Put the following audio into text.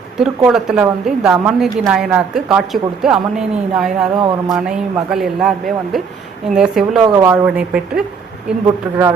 திருக்கோலத்தில் வந்து இந்த அமர்நீதி நாயனாருக்கு காட்சி கொடுத்து அமர்நீதி நாயனாரும் அவர் மனைவி மகள் எல்லாருமே வந்து இந்த சிவலோக வாழ்வினை பெற்று இன்புற்றுகிறார்.